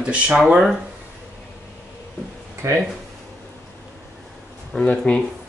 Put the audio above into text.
The shower. Okay, and let me